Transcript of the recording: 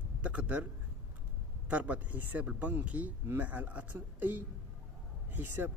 تقدر تربط حساب البنكي مع الادسنس، اي حساب.